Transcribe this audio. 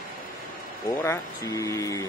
Ora ci